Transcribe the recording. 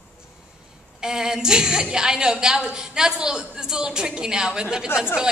And yeah, I know, now it's a little tricky now with everything that's going